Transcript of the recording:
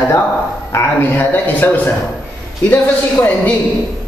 هذا عامل هذا كيساوي صفر. إذا فاش يكون عندي.